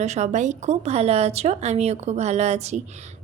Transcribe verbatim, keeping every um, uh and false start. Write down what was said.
সবাই খুব ভালো আছো, আমিও খুব ভালো আছি।